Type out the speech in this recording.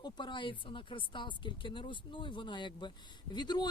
Опирається на Христа, скільки не ну, і вона якби відроджується.